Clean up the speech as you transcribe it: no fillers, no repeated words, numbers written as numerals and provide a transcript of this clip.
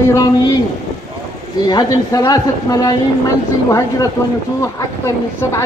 الإيرانيين في هدم 3 ملايين منزل وهجرة ونزوح أكثر من 7.